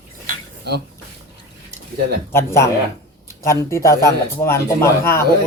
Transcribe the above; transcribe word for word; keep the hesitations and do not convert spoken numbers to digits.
เอา ไม่ใช่แหละ กันสั่ง กันที่ตาสั่งก็ประมาณประมาณห้าหก